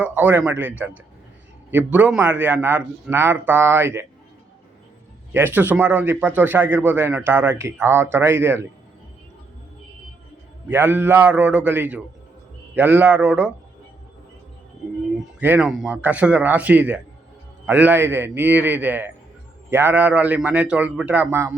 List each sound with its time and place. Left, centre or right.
0.0 s a man's voice: centre
5.3 s a man's voice: centre
10.7 s a man's voice: centre
15.4 s a man's voice: centre